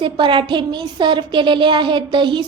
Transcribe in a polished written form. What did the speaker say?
पराठे मी सर्व केलेले आहेत. दही.